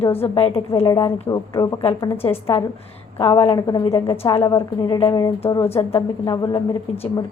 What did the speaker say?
ఈరోజు బయటకు వెళ్ళడానికి రూపకల్పన చేస్తారు. కావాలనుకున్న విధంగా చాలా వరకు నెరవేరడంతో రోజంతా మీకు నవ్వుల్లో మెరిపించి.